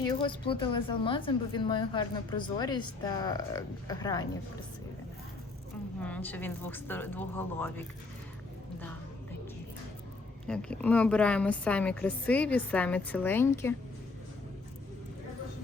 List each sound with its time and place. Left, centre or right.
0.1 s speech: centre
6.0 s a woman's voice: centre
10.4 s a woman's voice: centre